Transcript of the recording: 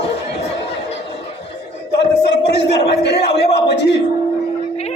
तात्या, सरपंच. दरवाज कडे लावले बापाजी.